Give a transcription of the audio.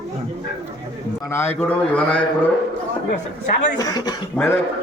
మా నాయకుడు, యువ నాయకుడు, మెదక్.